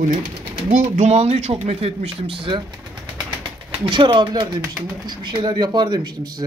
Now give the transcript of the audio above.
Bu dumanlıyı çok methetmiştim size. Uçar abiler demiştim. Bu kuş bir şeyler yapar demiştim size.